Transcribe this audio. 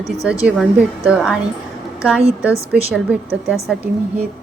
पद्धतीचं जेवण भेटतं आणि काय इथं स्पेशल भेटतं, त्यासाठी मी हे.